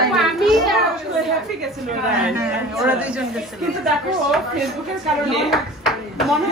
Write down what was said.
আমি হ্যাপি গেছিল। ওরা দুইজন গেছিল। কিন্তু দেখো, ফেসবুকের কারণে মনে।